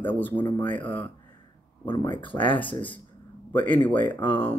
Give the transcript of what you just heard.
That was one of my classes. But anyway,